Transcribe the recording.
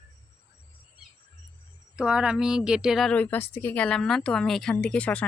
তো আর আমি গেটের আর ওই পাশ থেকে গেলাম না, তো আমি এখান থেকে শ্মশান।